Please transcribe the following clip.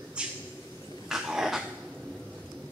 (no speech)